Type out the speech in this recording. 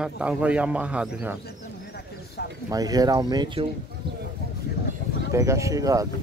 Tava aí amarrado já. Mas geralmente eu pego a chegada.